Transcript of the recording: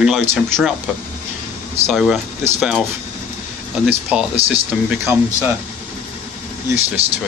Low temperature output. So this valve and this part of the system becomes useless to